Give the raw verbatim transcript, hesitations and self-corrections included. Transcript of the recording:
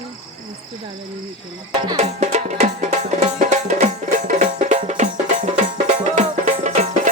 मस्त दादानी हे केलं.